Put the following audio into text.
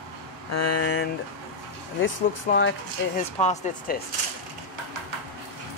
And this looks like it has passed its test.